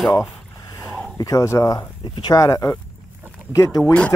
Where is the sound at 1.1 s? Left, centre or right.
Left.